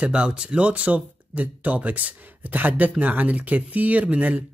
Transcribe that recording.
About lots of the topics، تحدثنا عن الكثير من.